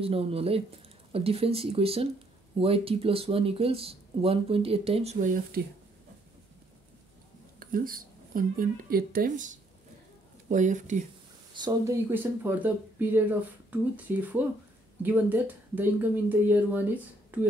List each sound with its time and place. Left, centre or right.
0.0 s speech: right
7.5 s speech: right
11.5 s speech: centre